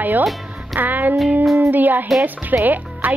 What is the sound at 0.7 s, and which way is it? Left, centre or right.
Music, right.